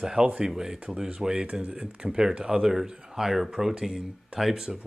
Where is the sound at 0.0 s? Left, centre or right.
Centre.